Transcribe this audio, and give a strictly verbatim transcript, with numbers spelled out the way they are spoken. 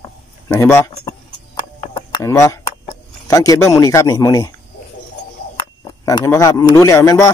น่ะเห็นบ่ เห็นบ่ สังเกตเบิ่งหมู่นี้ครับนี่หมู่นี้ นั่นเห็นบ่ครับมันรู้แล้วแม่นบ่